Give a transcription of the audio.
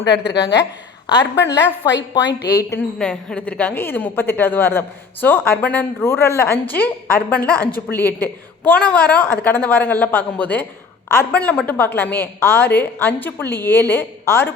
எடுத்திருக்காங்க. அர்பனில் 5.8ன்னு எடுத்திருக்காங்க. இது 38வது வாரம். So urban and ரூரலில் 5, அர்பனில் 5.8. போன வாரம், அது கடந்த வாரங்களில் பார்க்கும்போது அர்பனில் மட்டும் பார்க்கலாமே, 6, 5.7, 6.